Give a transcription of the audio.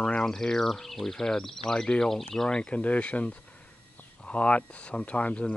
Around here, we've had ideal growing conditions, hot, sometimes in